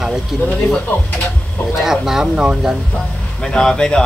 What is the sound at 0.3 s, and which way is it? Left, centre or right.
Speech, centre.